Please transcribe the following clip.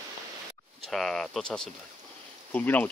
자, 또 찾았습니다. 분비나무.